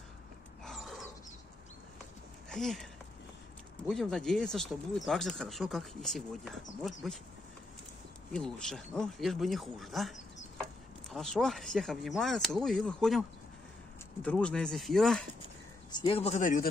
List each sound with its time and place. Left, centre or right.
0.7 s a sound: centre
2.5 s speech: centre
8.3 s speech: centre
14.2 s speech: centre
15.9 s a man's voice: left